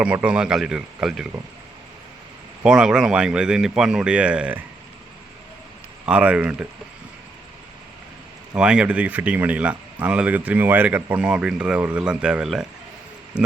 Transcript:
மட்டும் தான் கழட்டிருக்கோம். போனால் கூட நம்ம வாங்கி முடியாது. இது நிப்பானுடைய 6 யூனிட்டு வாங்கி அப்படி தூக்கி ஃபிட்டிங் பண்ணிக்கலாம். அதனால் இதுக்கு திரும்பி ஒயரை கட் பண்ணணும் அப்படின்ற ஒரு இதெல்லாம் தேவையில்லை. இந்த